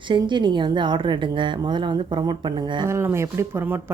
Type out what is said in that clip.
செஞ்சு நீங்கள் வந்து ஆர்டர் எடுங்க. முதல்ல வந்து ப்ரொமோட் பண்ணுங்கள். முதல்ல நம்ம எப்படி ப்ரொமோட்.